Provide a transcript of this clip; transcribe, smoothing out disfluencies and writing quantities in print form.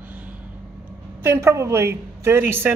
Then probably 30